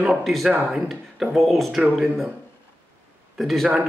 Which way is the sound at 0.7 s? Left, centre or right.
Centre.